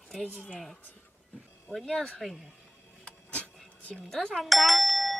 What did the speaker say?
돼지, 돼지. 원녀소이는 지금도 산다.